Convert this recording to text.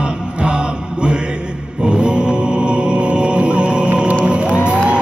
甘袂无。